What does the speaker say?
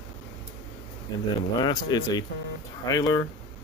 And then last is a Tyler.